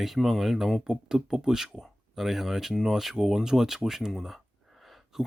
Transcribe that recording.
희망을 나무 뽑듯 뽑으시고 나를 향하여 진노하시고 원수같이 보시는구나. 그.